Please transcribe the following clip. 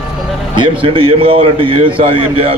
ఏం సెంటు ఏం కావాలంటే ఏ సార్ ఏం చేయాలి?